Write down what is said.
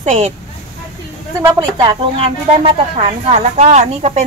เศษ ซึ่งเราผลิตจากโรงงานที่ได้มาตรฐานค่ะ แล้วก็นี่ก็เป็น